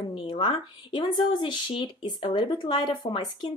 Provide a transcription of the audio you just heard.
Vanilla. Even though this shade is a little bit lighter for my skin